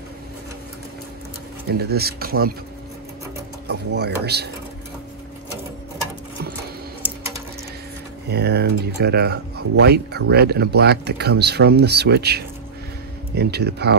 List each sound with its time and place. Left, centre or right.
1.7 s speech: right
3.6 s speech: right
8.3 s speech: right